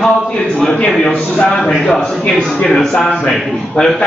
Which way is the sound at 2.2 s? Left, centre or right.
Centre.